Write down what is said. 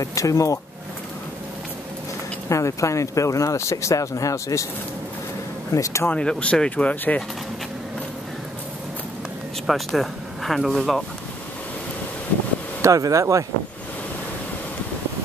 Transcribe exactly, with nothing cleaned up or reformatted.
Two more. Now they're planning to build another six thousand houses, and this tiny little sewage works here is supposed to handle the lot. Dover that way.